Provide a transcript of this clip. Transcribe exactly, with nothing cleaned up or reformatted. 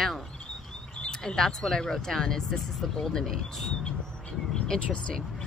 And that's what I wrote down, is this is the golden age. Interesting.